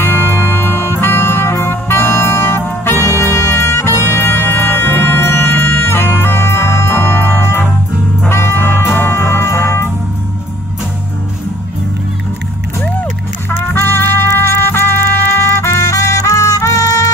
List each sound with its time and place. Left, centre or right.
0.0 s music: left
13.5 s trumpet: left